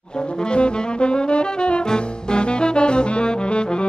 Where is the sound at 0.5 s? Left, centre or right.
Left.